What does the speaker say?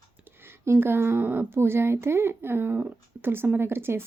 ఇంకా పూజ అయితే తులసమ్మ దగ్గర.